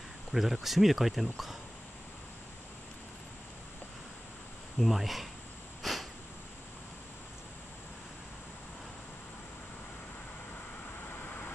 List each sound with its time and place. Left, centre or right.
0.3 s speech: centre
4.7 s speech: centre
5.8 s a sound: centre
11.1 s vehicle: left